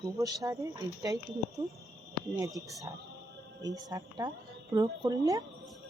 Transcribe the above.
গোবর সারের এইটাই কিন্তু ম্যাজিক সার। এই সারটা প্রয়োগ করলে।